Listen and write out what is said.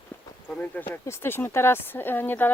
Pamiętasz, jak Jesteśmy teraz niedaleko.